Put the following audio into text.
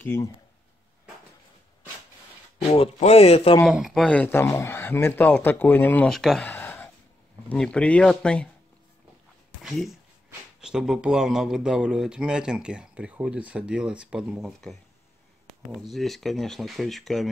Кинь. Вот, поэтому металл такой немножко неприятный. И чтобы плавно выдавливать вмятинки, приходится делать с подмоткой. Вот здесь, конечно, крючками.